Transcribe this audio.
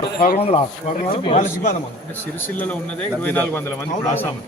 సిరిసిల్లలో ఉన్నదే 2400 మంది ఇప్పుడు ఆసాం.